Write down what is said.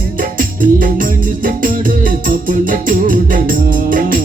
ఈ మనిషి పడే తపన చూడరా.